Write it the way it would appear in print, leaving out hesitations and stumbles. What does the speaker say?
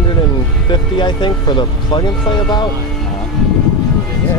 150, I think, for the plug and play about. Yeah,